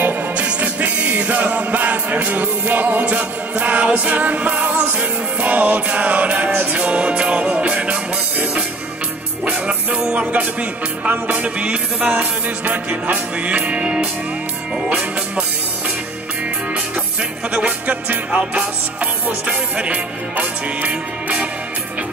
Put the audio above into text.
Just to be the man who walked 1,000 miles and fall down at your door when I'm working. Well, I know I'm gonna be the man who's working hard for you. When the money comes in for the work I do, I'll pass almost every penny on to you.